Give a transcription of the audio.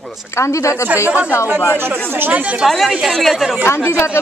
კანდიდატებზე იყო საუბარი. ვალერი თელიაძე როგორ? კანდიდატებზე.